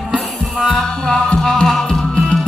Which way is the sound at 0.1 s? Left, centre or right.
Right.